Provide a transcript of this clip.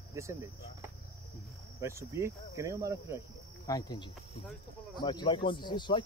Descendente. Vai subir que nem o maracujá aqui. Ah, entendi. Mas tu vai conduzir só.